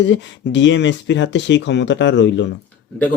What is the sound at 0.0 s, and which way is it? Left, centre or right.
Speech, left.